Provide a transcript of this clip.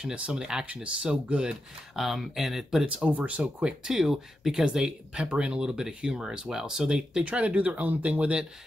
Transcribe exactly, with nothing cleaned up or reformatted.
Is some of the action is so good, um, and it but it's over so quick too, because they pepper in a little bit of humor as well. So they, they try to do their own thing with it.